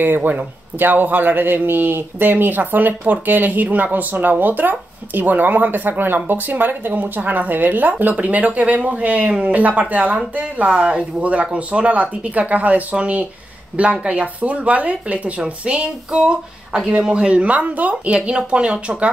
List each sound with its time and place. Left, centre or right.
0.0 s speech: right